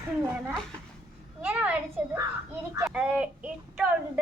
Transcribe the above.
ഇങ്ങനെ മേടിച്ചത് ഇരിക്ക ഇട്ടുണ്ട്.